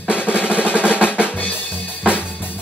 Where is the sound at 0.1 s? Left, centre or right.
Left.